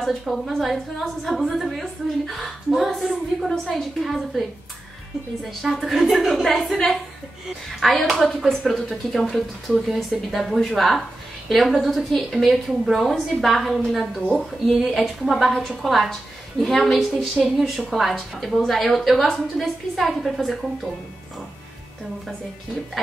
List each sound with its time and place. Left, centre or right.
0.0 s speech: centre
5.6 s speech: centre